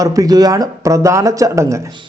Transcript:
അർപ്പിക്കുകയാണ് പ്രധാന ചടങ്ങ്.